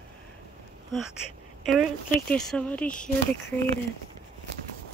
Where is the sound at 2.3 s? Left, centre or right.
Centre.